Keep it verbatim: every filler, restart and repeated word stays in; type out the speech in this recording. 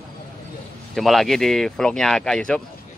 Jumpa lagi di vlognya Kak Yusuf.